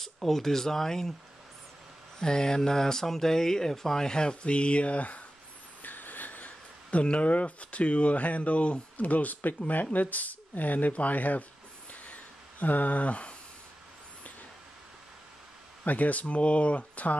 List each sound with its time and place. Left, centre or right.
0.0 s speech: centre
2.1 s speech: left
5.8 s vehicle: left
6.4 s speech: left
8.9 s speech: left
10.9 s speech: left
11.1 s speech: left
11.9 s a sound: left
15.8 s speech: left